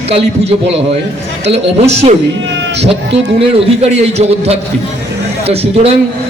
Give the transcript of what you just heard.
কালী পুজো বলা হয়, তাহলে অবশ্যই সত্যগুণের অধিকারী এই জগদ্ধাত্রী। তা সুতরাং।